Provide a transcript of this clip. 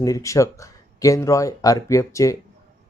निरीक्षक केन रॉय, RPFचे.